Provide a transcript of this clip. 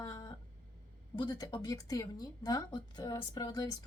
Будете об'єктивні, да? От справедливість.